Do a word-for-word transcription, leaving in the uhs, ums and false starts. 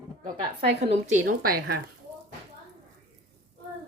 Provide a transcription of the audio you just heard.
แล้วก็ใส่ขนมจีนลงไปค่ะ